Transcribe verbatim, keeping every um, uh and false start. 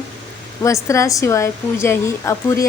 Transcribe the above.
वस्त्राशिवाय पूजा ही अपुरी.